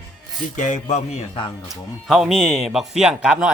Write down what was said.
ดีใจบ่มีสร้างครับผม เฮามีบักเฟียงกับเนาะ